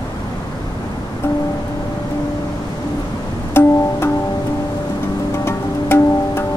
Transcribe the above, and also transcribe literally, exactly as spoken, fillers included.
(no speech)